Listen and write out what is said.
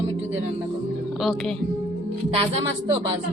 Tomato দিয়ে রান্না করবো। ওকে। তাজা মাছ তো।